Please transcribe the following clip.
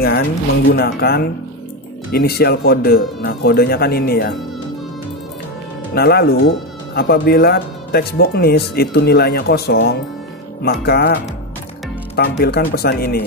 Dengan menggunakan inisial kode. Nah, kodenya kan ini ya. Nah, lalu apabila text box NIS itu nilainya kosong, maka tampilkan pesan ini.